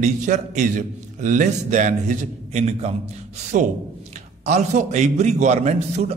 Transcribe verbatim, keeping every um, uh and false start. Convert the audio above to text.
Is less than his income. So also every government should.